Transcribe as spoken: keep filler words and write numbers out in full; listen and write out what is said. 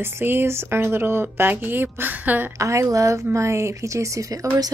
The sleeves are a little baggy, but I love my P Js to fit oversized.